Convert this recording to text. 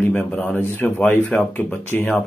मेंबरान है, जिसमें वाइफ है, आपके बच्चे हैं, आप।